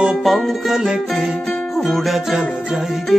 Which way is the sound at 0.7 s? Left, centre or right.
Centre.